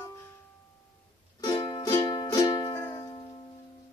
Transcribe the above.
(no speech)